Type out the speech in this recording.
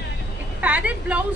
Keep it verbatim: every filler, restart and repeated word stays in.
एक padded blouse.